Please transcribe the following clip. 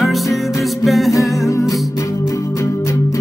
Mercedes Benz.